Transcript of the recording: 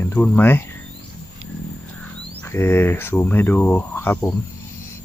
ห็นทุ่นไหม โอเค ซูมให้ดูครับผม